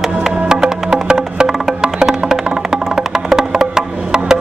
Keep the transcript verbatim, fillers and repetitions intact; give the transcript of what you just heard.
(no speech)